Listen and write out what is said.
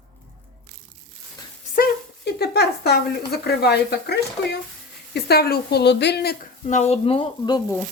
Все. І тепер ставлю, закриваю так кришкою і ставлю в холодильник на одну добу.